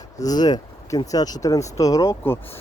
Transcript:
З кінця 2014 року.